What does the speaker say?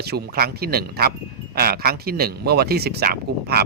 ชุมครั้งที่1ทับ ครั้งที่ 1 เมื่อวันที่ 13 กุมภา